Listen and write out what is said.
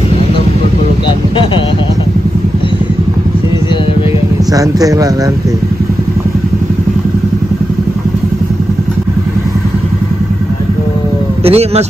Nonton berpelukan. Sini, sini, ada pegang. Santai lah nanti. Aduh. Ini Mas.